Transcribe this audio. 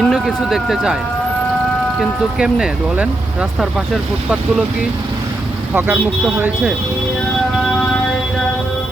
ভিন্ন কিছু দেখতে চায়, কিন্তু কেমনে বলেন? রাস্তার পাশের ফুটপাতগুলো কি হকার মুক্ত হয়েছে?